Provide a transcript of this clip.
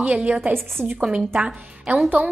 Ali eu até esqueci de comentar, é um tom